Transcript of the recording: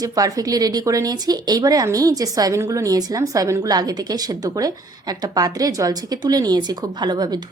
যে perfectly ready করে নিয়েছি। এইবারে আমি যে সয়াবিনগুলো নিয়েছিলাম, সয়াবিনগুলো আগে থেকে সেদ্ধ করে একটা পাত্রে জল ছেঁকে তুলে নিয়েছি খুব ভালোভাবে।